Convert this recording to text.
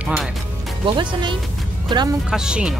はい。What was the name? クラムカシーノ。